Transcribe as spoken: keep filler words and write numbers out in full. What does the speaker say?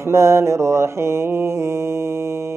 الرحمن الرحيم.